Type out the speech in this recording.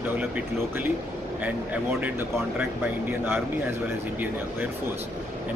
Develop it locally and awarded the contract by Indian Army as well as Indian Air Force. And